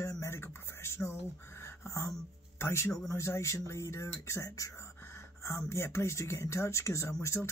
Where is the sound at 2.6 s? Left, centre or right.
Left.